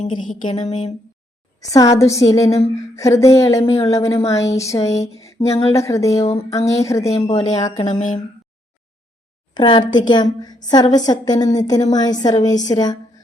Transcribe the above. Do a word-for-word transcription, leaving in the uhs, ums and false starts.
അനുഗ്രഹിക്കണമേ. സാധുശീലനും ഹൃദയ എളിമയുള്ളവനുമായ ഈശോയെ, ഞങ്ങളുടെ ഹൃദയവും അങ്ങേ ഹൃദയം പോലെ ആക്കണമേ. പ്രാർത്ഥിക്കാം. സർവശക്തനും നിത്യനുമായ സർവേശ്വര.